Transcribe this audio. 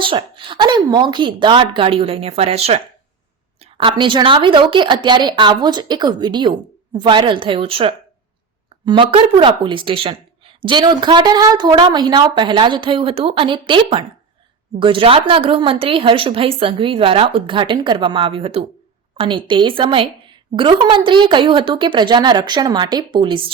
છે અને મોંઘી દાટ ગાડીઓ લઈને ફરે છે. આપને જણાવી દઉં કે અત્યારે આવો જ એક વિડીયો વાયરલ થયો છે. મકરપુરા પોલીસ સ્ટેશન, જેનું ઉદ્ઘાટન હાલ થોડા મહિનાઓ પહેલા જ થયું હતું અને તે પણ ગુજરાતના ગૃહમંત્રી હર્ષભાઈ સંઘવી દ્વારા ઉદ્ઘાટન કરવામાં આવ્યું હતું અને તે સમયે ગૃહમંત્રીએ કહ્યું હતું કે પ્રજાના રક્ષણ માટે પોલીસ.